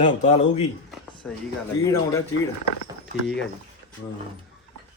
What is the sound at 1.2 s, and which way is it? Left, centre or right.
Speech, centre.